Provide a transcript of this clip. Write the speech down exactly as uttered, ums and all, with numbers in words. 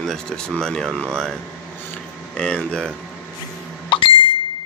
Unless there's some money on the line. And, uh,